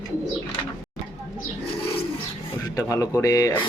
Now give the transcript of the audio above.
ওষুধটা ভালো করে।